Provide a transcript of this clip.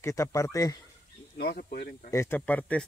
Que esta parte... No vas a poder entrar. Esta parte.